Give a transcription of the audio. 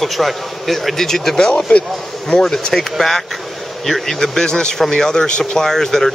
Track. Did you develop it more to take back the business from the other suppliers that are